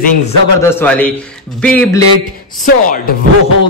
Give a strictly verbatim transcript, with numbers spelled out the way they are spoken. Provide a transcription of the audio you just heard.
जबरदस्त वाली Beyblade sword. वो हो।